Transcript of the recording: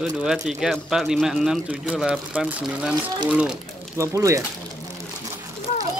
2, 3, 4, 5, 6, 7, 8, 9, 10. 20 ya?